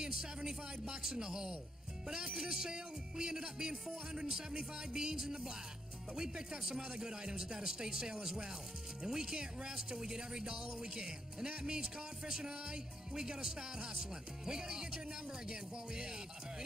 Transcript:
Being $75 in the hole. But after this sale, we ended up being 475 beans in the black. But we picked up some other good items at that estate sale as well. And we can't rest till we get every dollar we can. And that means Codfish and I, we gotta start hustling. We gotta get your number again before we leave.